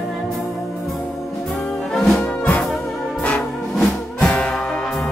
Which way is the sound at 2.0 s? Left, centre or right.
Centre.